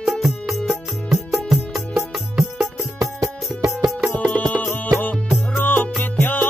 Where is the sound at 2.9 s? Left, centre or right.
Right.